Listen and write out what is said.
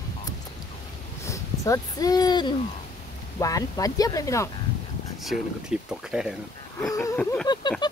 สดชื่น หวาน หวานเจี๊ยบเลยพี่น้อง ชื่นก็ถีบตกแคร่นะ